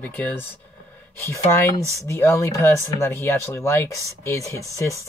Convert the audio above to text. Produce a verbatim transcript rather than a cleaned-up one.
Because he finds the only person that he actually likes is his sister.